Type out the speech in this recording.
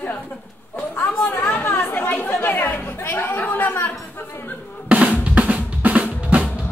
Amor, Amor, Ei, una Marta.